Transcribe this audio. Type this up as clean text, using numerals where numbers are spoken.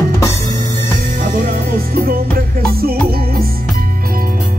Adoramos tu nombre, Jesús.